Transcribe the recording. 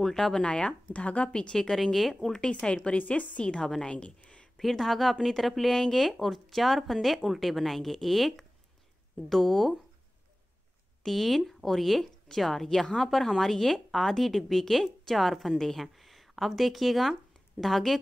उल्टा बनाया, धागा पीछे करेंगे, उल्टी साइड पर इसे सीधा बनाएंगे, फिर धागा अपनी तरफ ले आएंगे और 4 फंदे उल्टे बनाएंगे, 1 2 3 और ये 4। यहाँ पर हमारी ये आधी डिब्बी के 4 फंदे हैं। अब देखिएगा धागे।